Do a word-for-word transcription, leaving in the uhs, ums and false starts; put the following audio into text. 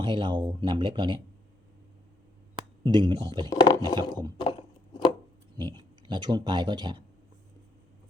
ให้เรานำเล็บเราเนี้ย ดึงมันออกไปเลยนะครับผม นี่แล้วช่วงปลายก็จะ